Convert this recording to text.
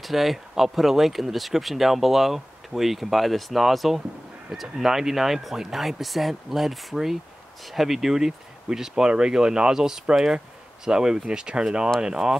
Today, I'll put a link in the description down below to where you can buy this nozzle. It's 99.9% lead free. It's heavy duty. We just bought a regular nozzle sprayer, so that way we can just turn it on and off.